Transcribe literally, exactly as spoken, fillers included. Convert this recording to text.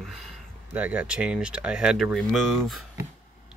That got changed. I had to remove